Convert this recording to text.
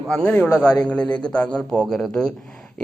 അങ്ങനെയുള്ള കാര്യങ്ങളിലേക്ക് താങ്കൾ പോകരുത്.